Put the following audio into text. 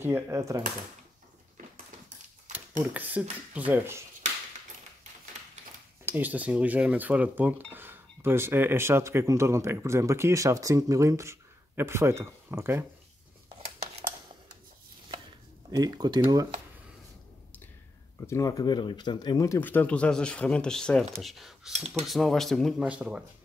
Aqui a tranca. Porque se puseres isto assim ligeiramente fora de ponto, depois é chato porque é que o motor não pega. Por exemplo, aqui a chave de 5 mm é perfeita, ok? E continua a caber ali. Portanto, é muito importante usar as ferramentas certas, porque senão vais ter muito mais trabalho.